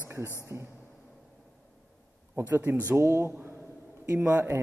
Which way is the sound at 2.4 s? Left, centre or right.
Right.